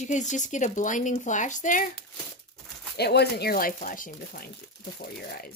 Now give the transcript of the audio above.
You guys just get a blinding flash there? It wasn't your life flashing before your eyes.